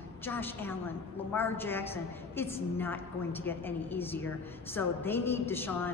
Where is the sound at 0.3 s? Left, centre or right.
Centre.